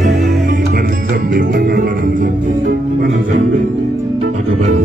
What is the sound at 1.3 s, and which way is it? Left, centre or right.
Music, right.